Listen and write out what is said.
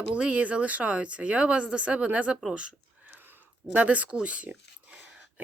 Були, є і залишаються. Я вас до себе не запрошую на дискусію.